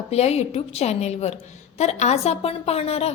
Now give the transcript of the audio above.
आपल्या यूट्यूब चॅनेलवर. तर आज आपण पाहणार आहोत.